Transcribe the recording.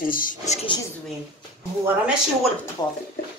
باش كيجي زوين. هو راه ماشي هو البطبوط.